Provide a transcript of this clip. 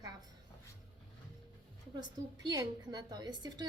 Po prostu piękne to jest. Dziewczyny.